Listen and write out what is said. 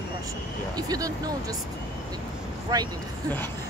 Russian. Yeah. If you don't know, just like write it.